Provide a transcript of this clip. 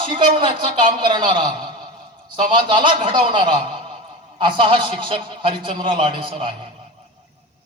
शिकवण्याचं काम करणारा, समाजाला घडवणारा असा हा शिक्षक हरिश्चंद्र लाडे सर आहे.